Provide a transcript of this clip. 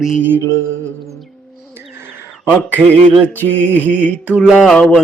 अखेरची ही तुला.